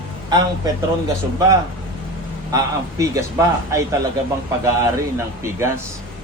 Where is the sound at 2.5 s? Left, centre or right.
Centre.